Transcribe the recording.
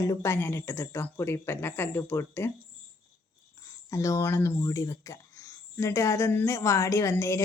കല്ലുപ്പാണ് ഞാനിട്ടത് കേട്ടോ, പൊടിയുപ്പല്ല, കല്ലുപ്പ് ഇട്ട് നല്ലോണം ഒന്ന് മൂടി വെക്കുക. എന്നിട്ട് അതൊന്ന് വാടി വന്നതിന്.